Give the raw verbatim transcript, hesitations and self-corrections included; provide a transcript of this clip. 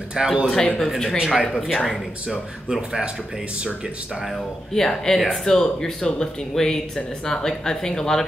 type of Metabolism and, and the type of training, yeah. training. So a little faster paced circuit style. Yeah. Yeah, and it's still, you're still lifting weights, and it's not like, I think a lot of